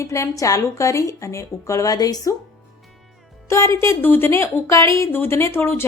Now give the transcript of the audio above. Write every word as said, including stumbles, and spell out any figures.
Flame ચાલુ કરી અને ઉકળવા દઈશું. તો આ રીતે દૂધને ઉકાળી દૂધને થોડું.